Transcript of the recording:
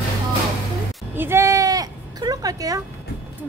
이제 클럽 갈게요.